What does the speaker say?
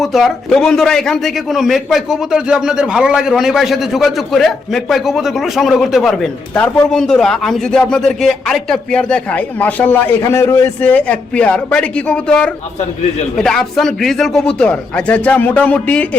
কবুতর। তো বন্ধুরা, এখান থেকে কোনো মেকপাই কবুতর যদি আপনাদের ভালো লাগে, রনি ভাইয়ের সাথে যোগাযোগ করে মেকপাই কবুতরগুলো সংগ্রহ করতে পারবেন। তারপর বন্ধুরা, আমি যদি আপনাদেরকে আরেকটা পেয়ার দেখাই, মাশাআল্লাহ এখানে রয়েছে এক পেয়ার। বাইরে কি কবুতর? আফসান গ্রিজেল। এটা আফসান গ্রিজেল কবুতর। আচ্ছা আচ্ছা, মোটামুটি।